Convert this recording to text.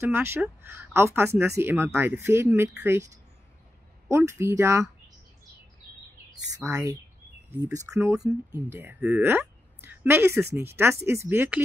Masche. Aufpassen, dass ihr immer beide Fäden mitkriegt. Und wieder zwei Liebesknoten in der Höhe. Mehr ist es nicht. Das ist wirklich.